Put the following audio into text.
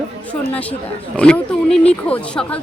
সন্ন্যাসীদা, যেহেতু উনি নিখোঁজ সকাল।